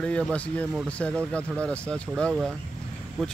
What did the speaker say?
है, बस ये मोटरसाइकिल का थोड़ा रास्ता छोड़ा हुआ है। कुछ।